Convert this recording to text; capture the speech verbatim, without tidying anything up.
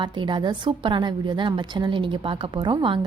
வார்த்தையிடாத சூப்பரான வீடியோ தான் நம்ம சேனலில் இன்றைக்கி பார்க்க போகிறோம். வாங்க.